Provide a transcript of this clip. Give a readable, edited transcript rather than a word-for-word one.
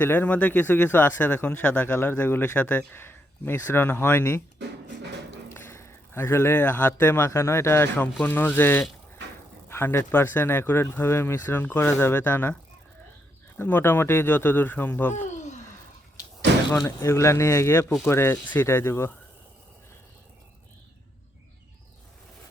এর মধ্যে কিছু কিছু আছে দেখুন সাদা কালার, যেগুলির সাথে মিশ্রণ হয়নি। আসলে হাতে মাখানো এটা সম্পূর্ণ যে 100% অ্যাকুরেটভাবে মিশ্রণ করা যাবে তা না, মোটামুটি যতদূর সম্ভব। এখন এগুলা নিয়ে গিয়ে পুকুরে ছিটাই দিব।